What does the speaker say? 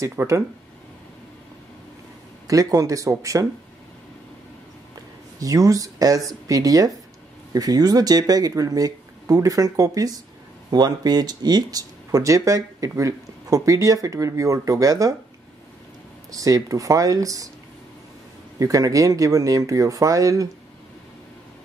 Button. Click on this option, use as PDF. If you use the JPEG, it will make two different copies, one page each. For JPEG, it will, for PDF it will be all together. Save to files. You can again give a name to your file.